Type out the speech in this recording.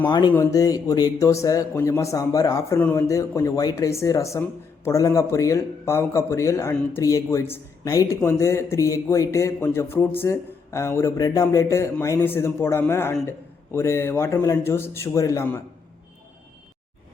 Morning வந்து ஒரு egg dosa, கொஞ்சமாக சாம்பார். ஆஃப்டர்நூன் வந்து கொஞ்சம் ஒயிட் ரைஸு, ரசம், புடலங்காய் பொரியல், பாவக்காய் பொரியல் and 3 egg whites. நைட்டுக்கு வந்து 3 எக் ஒயிட்டு, கொஞ்சம் ஃப்ரூட்ஸு, ஒரு bread omelette, mayonnaise எதுவும் போடாமல், அண்ட் ஒரு watermelon juice, sugar இல்லாமல்.